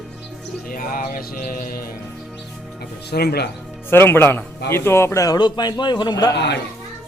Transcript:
પછી આ આવે છે આપણે સરંભડા. સરંભડાના. એ તો આપણે હળોદ પાસે ન આવ્યું સરંભડા? હા.